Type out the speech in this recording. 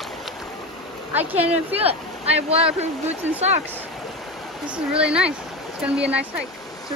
I can't even feel it. I have waterproof boots and socks. This is really nice. It's gonna be a nice hike.